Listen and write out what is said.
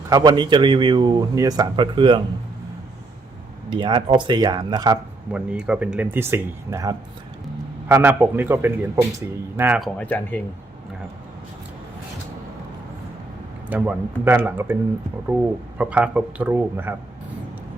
ครับวันนี้จะรีวิวนิตยสารพระเครื่อง The Art of Siam นะครับ วันนี้ก็เป็นเล่มที่ 4 นะครับ ภาพหน้าปกนี้ก็เป็นเหรียญพรหมสีหน้าของอาจารย์เฮงนะครับ ด้านหลังก็เป็นรูปพระพักตร์พระพุทธรูปนะครับ